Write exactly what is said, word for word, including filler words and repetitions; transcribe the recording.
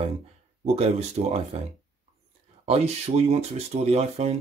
We'll go restore iPhone. Are you sure you want to restore the iPhone?